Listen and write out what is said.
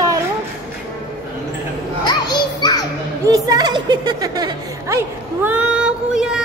Isay! Isay! Ay, wow, kuya!